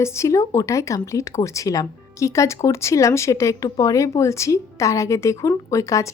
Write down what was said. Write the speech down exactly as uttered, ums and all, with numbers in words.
ছিল, ওটাই কমপ্লিট করছিলাম। কি কাজ করছিলাম সেটা একটু পরে বলছি, তার আগে দেখুন ওই কাজ।